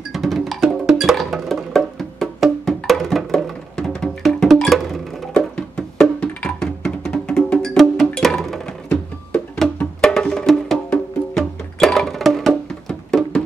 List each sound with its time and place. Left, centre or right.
0.1 s music: centre
6.6 s music: centre
7.5 s music: centre